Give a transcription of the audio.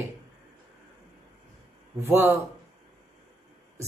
Vă.